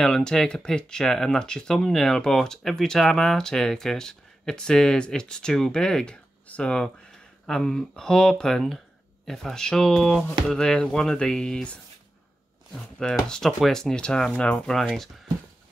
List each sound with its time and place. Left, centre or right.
0.0 s speech: centre